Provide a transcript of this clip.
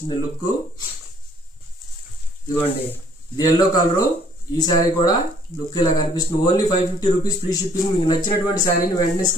Look. ఇదిగోండి, ఇది yellow colour. ఈ శారీ కూడా లుక్ ఇలా కనిపిస్తుంది. Only 550 rupees free shipping. మీకు నచ్చినటువంటి శారీని వెంటనే.